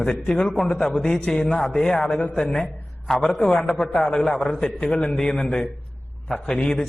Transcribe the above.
തെറ്റുകൾ കൊണ്ട് തബ്ദീ ചെയ്യുന്ന അതേ ആളുകൾ തന്നെ അവർക്ക് വേണ്ടപ്പെട്ട ആളുകൾ അവരുടെ തെറ്റുകൾ എന്ത് ചെയ്യുന്നുണ്ട്? തഖ്ലീദ്.